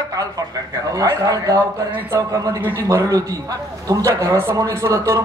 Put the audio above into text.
ताल पडला. अहो, काल गावकऱ्यांनी चौकामध्ये मीटिंग भरली होती. तुमच्या घरासमोर एक सुद्धा तरुण.